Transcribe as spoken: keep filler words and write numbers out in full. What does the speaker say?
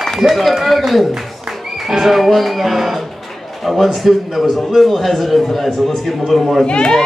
Jacob Ergelings. He's our one, uh, our one student that was a little hesitant tonight, so let's give him a little more enthusiasm.